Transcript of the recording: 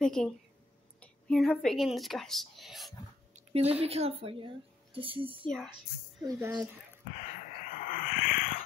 Faking. We are not faking this, guys. We live in California. This is really bad.